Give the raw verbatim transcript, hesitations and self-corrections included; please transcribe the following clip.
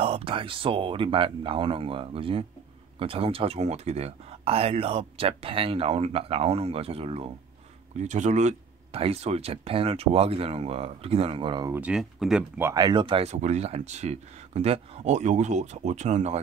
Love 다이소이 말 나오는 거야, 그지? 그러니까 자동차가 좋으면 어떻게 돼요? I love Japan이 나오는 나, 나오는 거야, 저절로. 그지? 저절로 다이소 Japan을 좋아하게 되는 거야. 그렇게 되는 거라고, 그지? 근데 뭐 I love 다이소 그러지 않지. 근데 어 여기서 오천 원 나가.